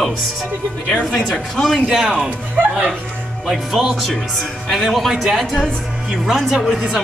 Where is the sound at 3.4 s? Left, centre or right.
Centre.